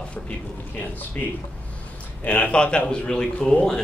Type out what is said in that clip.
for people who can't speak. And I thought that was really cool.